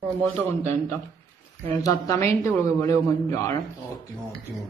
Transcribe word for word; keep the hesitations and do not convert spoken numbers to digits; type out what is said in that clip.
Sono molto contenta. Era esattamente quello che volevo mangiare. Ottimo, ottimo.